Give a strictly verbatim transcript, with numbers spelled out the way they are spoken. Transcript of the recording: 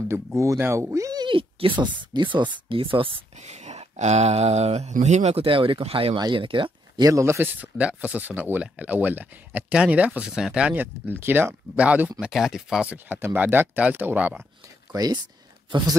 بدقونا وي قصص قصص قصص. آه المهم أنا كنت اوريكم حاجة معينة كده. يلا ده فصل، ده فصل سنة أولى الأول، ده الثاني ده فصل سنة ثانية كده، بعده مكاتب فاصل، حتى بعد ذاك ثالثة ورابعه. كويس. ففصل.